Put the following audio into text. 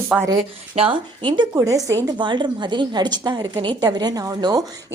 பாரு, நான் இந்து கூட சேர்ந்து வாழ்ற மாதிரி நடிச்சு தான் இருக்கனே தவிர நானும்.